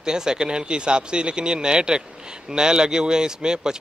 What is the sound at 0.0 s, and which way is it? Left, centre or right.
Speech, centre.